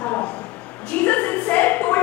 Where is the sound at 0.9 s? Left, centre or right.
Left.